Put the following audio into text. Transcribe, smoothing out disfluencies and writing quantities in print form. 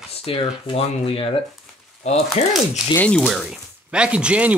Stare longingly at it. Apparently January. Back in January.